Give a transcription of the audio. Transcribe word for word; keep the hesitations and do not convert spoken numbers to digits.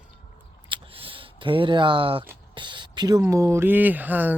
대략 비료물이 한